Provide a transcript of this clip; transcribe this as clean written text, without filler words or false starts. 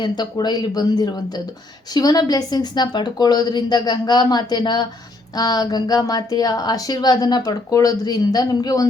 ಅಂತ ಕೂಡ ಇಲ್ಲಿ ಬಂದಿರುವಂಥದ್ದು. ಶಿವನ ಬ್ಲೆಸ್ಸಿಂಗ್ಸ್ನ ಪಡ್ಕೊಳ್ಳೋದ್ರಿಂದ, ಗಂಗಾ ಮಾತೆಯ ಆಶೀರ್ವಾದನ ಪಡ್ಕೊಳ್ಳೋದ್ರಿಂದ ನಿಮಗೆ ಒಂದು.